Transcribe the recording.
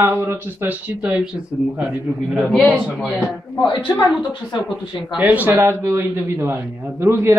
Uroczystości, to i wszyscy dmuchali drugim razem. Pięknie. O, i trzymaj mu to krzesełko, Tusieńka. Pierwszy raz było indywidualnie, a drugi